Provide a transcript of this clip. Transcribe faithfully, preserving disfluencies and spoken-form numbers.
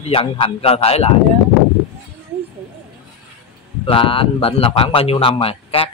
Vận hành cơ thể lại. Là anh bệnh là khoảng bao nhiêu năm rồi? Các.